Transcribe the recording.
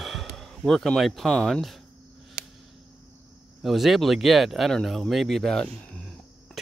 Work on my pond. I was able to get, I don't know, maybe about